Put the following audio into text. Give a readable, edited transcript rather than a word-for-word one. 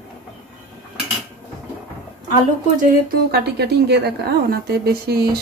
ᱟᱞᱩ ᱠᱚ ᱡᱮᱦᱮᱛᱩ ᱠᱟᱹᱴᱤᱡ ᱠᱟᱹᱴᱤᱡ ᱤᱧ ᱜᱮᱫ ᱟᱠᱟᱫᱼᱟ, ᱚᱱᱟᱛᱮ ᱵᱮᱥᱤ।